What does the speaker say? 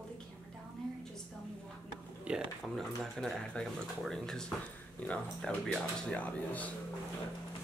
Hold the camera down there and just film me walking out the door. Yeah, I'm not gonna act like I'm recording because, you know, that would be obviously obvious. But.